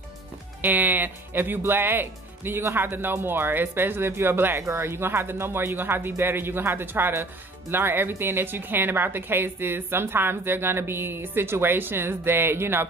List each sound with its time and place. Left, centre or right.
0.6 s speech: right